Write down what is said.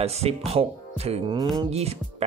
16 ถึง